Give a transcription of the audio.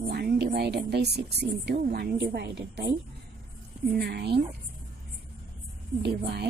1 divided by 6 into 1 divided by 9 divide.